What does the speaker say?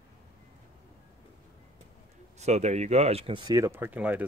So there you go. As you can see, the parking light is